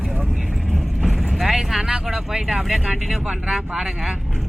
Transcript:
Okay guys, அண்ணா கூட போயிட்டு அப்படியே கண்டினியூ பண்ணுறேன் பாருங்கள்.